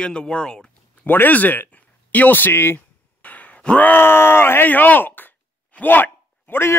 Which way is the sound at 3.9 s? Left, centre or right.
Left.